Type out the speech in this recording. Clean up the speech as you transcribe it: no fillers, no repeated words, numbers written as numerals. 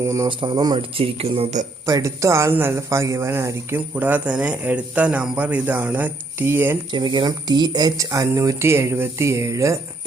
മൂന്നാം സ്ഥാനം അടിച്ചിരിക്കുന്നത്. അപ്പോൾ എടുത്ത ആൾ നല്ല ഭാഗ്യവാനായിരിക്കും. കൂടാതെ തന്നെ എടുത്ത നമ്പർ ഇതാണ് TN, ക്ഷമിക്കണം, TH 577.